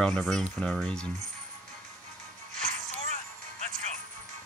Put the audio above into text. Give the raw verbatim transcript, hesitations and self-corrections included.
Around the room for no reason.